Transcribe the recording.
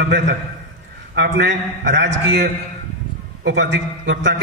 तक आपने राजकीय उपाधिवक्ता के।